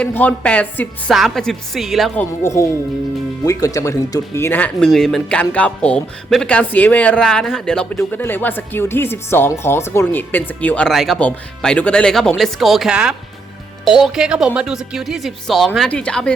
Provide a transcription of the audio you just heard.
นพร 83 84 แล้วผมโอ้โห ก็จะมาถึงจุดนี้นะฮะเหนื่อยเหมือนกันครับผม ไม่เป็นการเสียเวลานะฮะเดี๋ยวเราไปดูกันได้เลยว่า skill ที่ 12 ของซากุระงิเป็น skill อะไรครับผม ไปดูกันได้เลยครับผม let's go ครับ โอเคครับผมมาดู skill ที่ 12 ฮะที่จะอัพให้